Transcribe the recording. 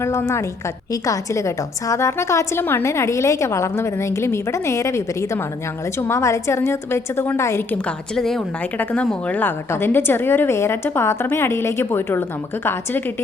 ഒന്നാണ് ഈ കാച്ചിൽ കേട്ടോ. സാധാരണ കാച്ചിൽ മണ്ണിനടിയിലേക്കാണ് വളർന്നു വരുന്നതെങ്കിലും ഇവിടെ നേരെ വിപരീതമാണ്. ഞങ്ങൾ ചുമ്മാ വലിച്ചെറിഞ്ഞ് വെച്ചത് കൊണ്ടായിരിക്കും കാച്ചിൽ ഇതേ ഉണ്ടായി കിടക്കുന്ന മുകളിലാകട്ടോ. അതിന്റെ ചെറിയൊരു വേരറ്റ മാത്രമേ അടിയിലേക്ക് പോയിട്ടുള്ളൂ. നമുക്ക് കാച്ചിൽ കിട്ടി.